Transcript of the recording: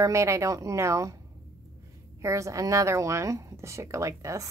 Made, I don't know. Here's another one. This should go like this.